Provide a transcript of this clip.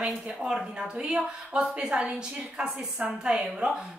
Ho ordinato io, ho speso all'incirca 60 euro.